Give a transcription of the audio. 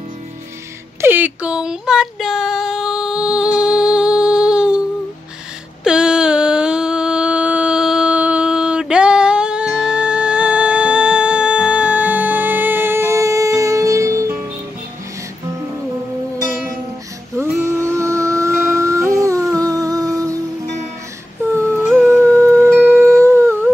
Thì cùng bắt đầu từ đây.